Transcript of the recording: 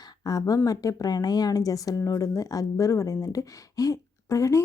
അവൻ മറ്റേ പ്രണയമാണ് ജസലിനോടെന്ന് അക്ബർ പറയുന്നുണ്ട്. പ്രണയം?